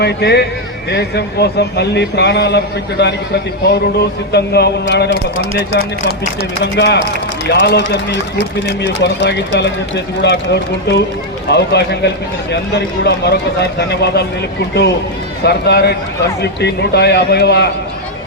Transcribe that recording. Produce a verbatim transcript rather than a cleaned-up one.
అయితే దేశం కోసం మళ్ళీ ప్రాణాలు అర్పించడానికి ప్రతి పౌరుడు సిద్ధంగా ఉన్నాడని ఒక సందేశాన్ని పంపించే విధంగా ఈ ఆలోచనని, ఈ స్ఫూర్తిని మీరు కొనసాగించాలని చెప్పేసి కూడా కోరుకుంటూ, అవకాశం కల్పించిన మీ అందరికీ కూడా మరొకసారి ధన్యవాదాలు తెలుపుకుంటూ, సర్దార్ వన్ ఫిఫ్టీ నూట యాభైవ.